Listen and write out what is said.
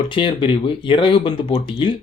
ஒற்றையர் பிரிவு இறகுபந்து போட்டியில்.